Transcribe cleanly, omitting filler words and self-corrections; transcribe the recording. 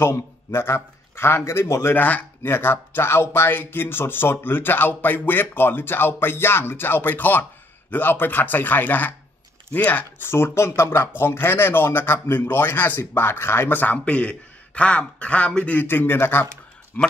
ชมนะครับทานกันได้หมดเลยนะฮะเนี่ยครับจะเอาไปกินสดๆหรือจะเอาไปเวฟก่อนหรือจะเอาไปย่างหรือจะเอาไปทอดหรือเอาไปผัดใส่ไข่นะฮะ เนี่ยสูตรต้นตำรับของแท้แน่นอนนะครับ150 บาทขายมา3 ปีถ้าไม่ดีจริงเนี่ยนะครับมัน